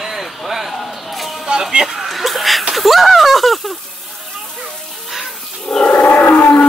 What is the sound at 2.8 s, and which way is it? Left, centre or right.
Speech, centre.